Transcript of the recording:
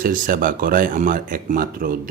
সেবা করাই আমার একমাত্র।